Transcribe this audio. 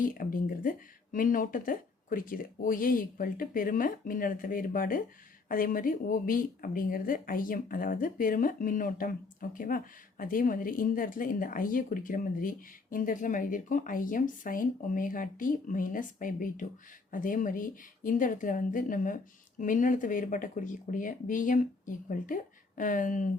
அப்படிங்கிறது மின்னோட்டத்தை குறிக்குது. OA equal to பெரும மின்னழுத்த வேறுபாடு. அதே மாதிரி ஓபி அப்படிங்கிறது ஐஎம், அதாவது பெரும மின்னோட்டம். ஓகேவா? அதே மாதிரி இந்த இடத்துல இந்த ஐயை குறிக்கிற மாதிரி இந்த இடத்துல நம்ம எழுதியிருக்கோம் Im sine omega t minus pi by 2. அதே மாதிரி இந்த இடத்துல வந்து நம்ம மின்னழுத்த வேறுபாட்டை குறிக்கக்கூடிய VM equal to.